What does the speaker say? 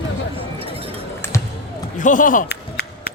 야!